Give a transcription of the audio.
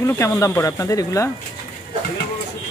এগুলো কেমন দাম পড়ে আপনাদের এগুলা?